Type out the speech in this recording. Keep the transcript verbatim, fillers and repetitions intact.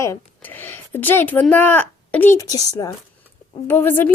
Джейд, вона рідкісна. Бо ви замітили,